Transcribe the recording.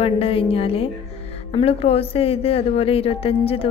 കണ്ടു കഴിഞ്ഞാൽ നമ്മൾ ക്രോസ് ചെയ്ത് അതുപോലെ 25.